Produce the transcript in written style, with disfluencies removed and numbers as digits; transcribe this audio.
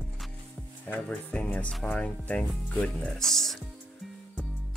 Everything is fine, thank goodness.